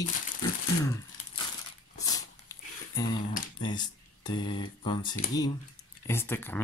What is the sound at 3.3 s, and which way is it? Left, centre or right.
Speech, centre.